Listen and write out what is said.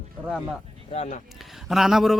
Rana. Rana. राणाबरोबर.